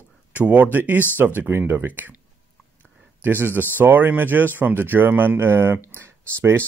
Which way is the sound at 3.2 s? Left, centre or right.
Right.